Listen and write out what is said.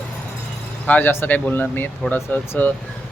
फार जास्त काही बोलणार नाही, थोडंसंच.